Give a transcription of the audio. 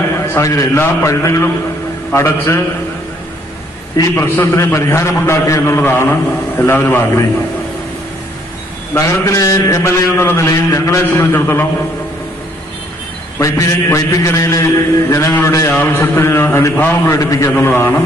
സാഹചര്യം എല്ലാ പഴുതുകളും അടച്ച് ഈ പ്രശ്നത്തിന് പരിഹാരമുണ്ടാക്കുക എന്നുള്ളതാണ് എല്ലാവരും ആഗ്രഹിക്കുന്നത്. നഗരത്തിലെ MLA എന്നുള്ള നിലയിൽ ഞങ്ങളെ സംബന്ധിച്ചിടത്തോളം വൈപ്പിൻകരയിലെ ജനങ്ങളുടെ ആവശ്യത്തിന് അനുഭാവം പ്രകടിപ്പിക്കുക എന്നുള്ളതാണ്.